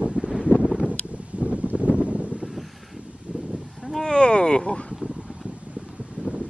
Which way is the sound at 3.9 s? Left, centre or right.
Centre.